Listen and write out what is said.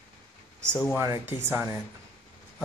ဆုံးသွားတဲ့ကိစ္စနဲ့။